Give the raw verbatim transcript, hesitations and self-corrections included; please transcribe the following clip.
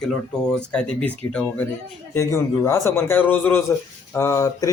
Kilo toast, काय ते बिस्किटं वगैरे ते घेऊन घेऊ. असं पण काय रोज रोज.